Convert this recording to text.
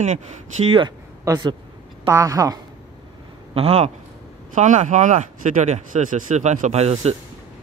年7月28号，然后双站19点44分所拍摄是。